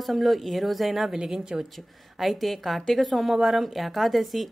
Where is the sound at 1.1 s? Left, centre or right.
Right.